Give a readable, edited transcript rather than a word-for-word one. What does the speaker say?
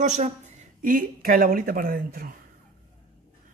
Y cae la bolita para adentro.